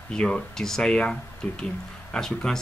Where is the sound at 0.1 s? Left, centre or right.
Centre.